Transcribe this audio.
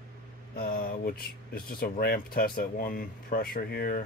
which is just a ramp test at one pressure here.